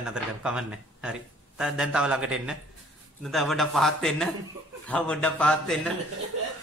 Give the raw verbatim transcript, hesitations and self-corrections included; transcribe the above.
නතර කරන්න කමක් නෑ. හරි. දැන් තව ළඟට එන්න. දැන් තව පොඩ්ඩක් පහත් වෙන්න. තව පොඩ්ඩක් පහත් වෙන්න.